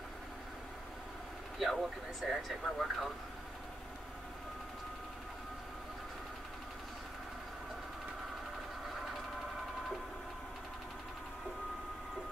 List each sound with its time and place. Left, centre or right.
1.6 s speech: centre